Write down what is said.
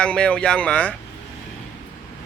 างแมวยางหมา